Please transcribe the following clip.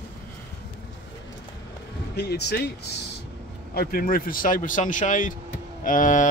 Heated seats, opening roof as say with sunshade.